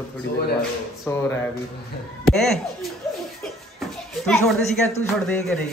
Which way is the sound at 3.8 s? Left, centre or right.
Centre.